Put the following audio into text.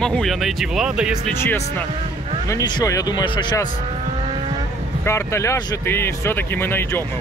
Могу я найти Влада, если честно. Но ничего, я думаю, что сейчас карта ляжет, и все-таки мы найдем его.